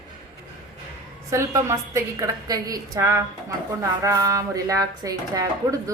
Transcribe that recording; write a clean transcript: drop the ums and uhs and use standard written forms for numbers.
ಸ್ವಲ್ಪ ಮಸ್ತಾಗಿ ಖಡಕ್ಕಾಗಿ ಚಹಾ ಮಾಡ್ಕೊಂಡು ಆರಾಮ ರಿಲ್ಯಾಕ್ಸ್ ಆಗಿ ಚಹಾ ಕುಡಿದು.